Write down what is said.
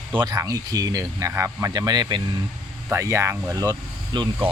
ตัวถังอีกทีหนึ่งนะครับ มันจะไม่ได้เป็นสายยางเหมือนรถรุ่นก่อน